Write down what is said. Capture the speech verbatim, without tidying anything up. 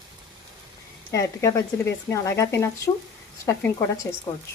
అరటికాయ బజ్జీలు వేసుకుని అలాగా తినచ్చు, స్టఫింగ్ కూడా చేసుకోవచ్చు.